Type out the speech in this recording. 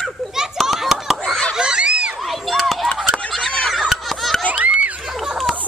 That's awesome! I knew it!